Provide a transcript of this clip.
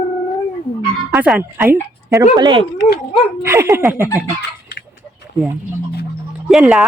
Asan? Ayun, meron pala eh. Yan. Yan lang.